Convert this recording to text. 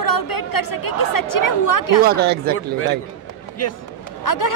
Corroborate कर सके कि सच्ची में हुआ क्या। हुआ क्या exactly, right. Yes. अगर।